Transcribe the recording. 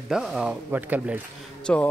The vertical blade. So.